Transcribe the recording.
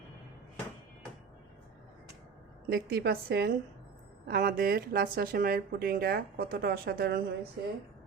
দেখতেই পাচ্ছেন আমাদের লাচ্ছা সেমাইয়ের পুডিংটা কতটা অসাধারণ হয়েছে।